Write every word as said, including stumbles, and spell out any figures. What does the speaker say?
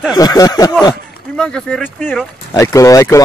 Oh, mi manca il respiro. Eccolo, eccolo.